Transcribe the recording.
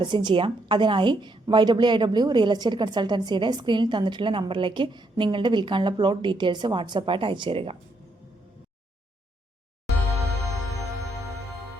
പരസ്യം ചെയ്യാം. അതിനായി YWIW real estate കൺസൾട്ടൻസിയുടെ സ്ക്രീനിൽ തന്നിട്ടുള്ള നമ്പറിലേക്ക് നിങ്ങളുടെ വിൽക്കാനുള്ള പ്ലോട്ട് ഡീറ്റെയിൽസ് വാട്സപ്പായിട്ട് അയച്ചു തരിക.